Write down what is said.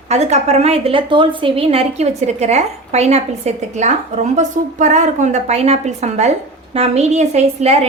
அதுக்கப்புறமா இதில் தோல் சீவி நறுக்கி வச்சுருக்கிற பைனாப்பிள் சேர்த்துக்கலாம். ரொம்ப சூப்பராக இருக்கும் இந்த பைனாப்பிள் சம்பல். நான் மீடியம் சைஸில்